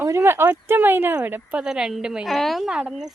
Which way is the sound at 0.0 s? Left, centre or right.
Right.